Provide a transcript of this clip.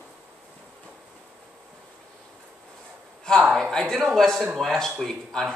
Hi, I did a lesson last week on